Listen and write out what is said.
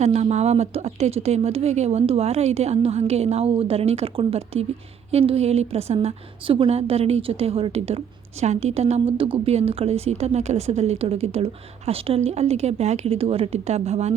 ತನ್ನ ಮಾವ ಮತ್ತು ಅತ್ತೆ ಜೊತೆ ಮದುವೆಗೆ ಒಂದು ವಾರ ಇದೆ ಅನ್ನೋ ಹಾಗೆ ನಾವು ಧರಣಿ ಕರ್ಕೊಂಡು ಬರ್ತೀವಿ ಎಂದು ಹೇಳಿ ಪ್ರಸನ್ನ, ಸುಗುಣ ಧರಣಿ ಜೊತೆ ಹೊರಟಿದ್ದರು. ಶಾಂತಿ ತನ್ನ ಮುದ್ದು ಗುಬ್ಬಿಯನ್ನು ಕಳುಹಿಸಿ ತನ್ನ ಕೆಲಸದಲ್ಲಿ ತೊಡಗಿದ್ದಳು. ಅಷ್ಟರಲ್ಲಿ ಅಲ್ಲಿಗೆ ಬ್ಯಾಗ್ ಹಿಡಿದು ಹೊರಟಿದ್ದ ಭವಾನಿ.